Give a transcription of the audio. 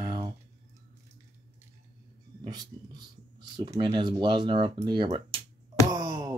Now, Superman has Lesnar up in the air, but oh!